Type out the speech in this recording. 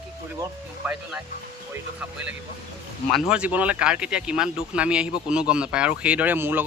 কি কৰিব, উপায়তো নাই, কৰিতো খাবই লাগিব। মানুহৰ জীৱনলৈ কাৰ কেতিয়া কিমান দুখ নামি আহিব কোনো গম নাপায় আৰু সেইদৰে মোৰ লগত।